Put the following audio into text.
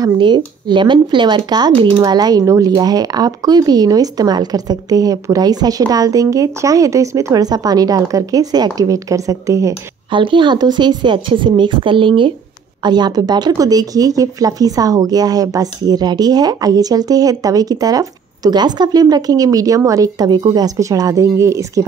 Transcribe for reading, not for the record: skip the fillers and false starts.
हमने lemon flavour का green वाला इनो लिया है, आप कोई भी इनो इस्तेमाल कर सकते हैं। पूरा ही सैशे डाल देंगे, चाहे तो इसमें थोड़ा सा पानी डाल करके इसे एक्टिवेट कर सकते हैं। हल्के हाथों से इसे अच्छे से मिक्स कर लेंगे। और यहाँ पे बैटर को देखिए, ये फ्लफी सा हो गया है। बस ये रेडी है। आइए चलते हैं तवे की तरफ। तो गैस का फ्लेम रखेंगे मीडियम और एक तवे को गैस पे चढ़ा देंगे। इसके